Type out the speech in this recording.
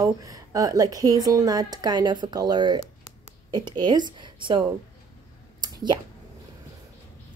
like hazelnut kind of a color it is. So yeah.